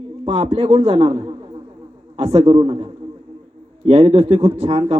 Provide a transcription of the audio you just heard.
पण आपल्याकडून जाणार नाही, असं करू नका. यारी दोस्ती खूप छान काम.